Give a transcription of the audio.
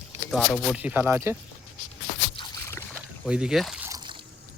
তো আরও বড়শি ফেলা আছে ওইদিকে।